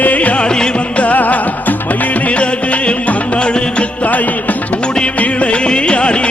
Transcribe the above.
ஆடி வந்தா மயிலிறகு மண்மழுகு தாய் சூடி விளையாடி.